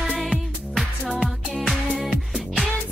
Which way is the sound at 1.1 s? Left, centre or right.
Centre.